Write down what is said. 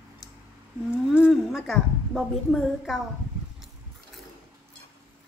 มันก็บ่บิดมือเก่า